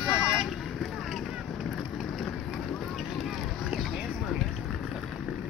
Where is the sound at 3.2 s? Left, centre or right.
Centre.